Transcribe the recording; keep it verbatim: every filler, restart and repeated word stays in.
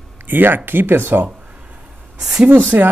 E aqui, pessoal, se você